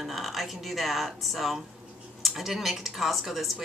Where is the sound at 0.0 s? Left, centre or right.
Centre.